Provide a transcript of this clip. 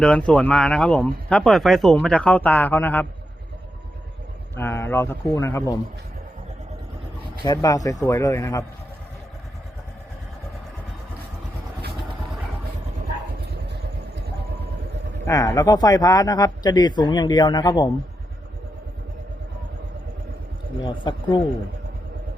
เดินสวนมานะครับผม ถ้าเปิดไฟสูงมันจะเข้าตาเขานะครับ รอสักครู่นะครับผม crash bar สวยๆเลยนะครับ แล้วก็ไฟพาร์ทนะครับ จะดีดสูงอย่างเดียวนะครับผม รอสักครู่